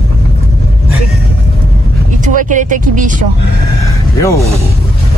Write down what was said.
E tu vai querer ter que bicho? Eu?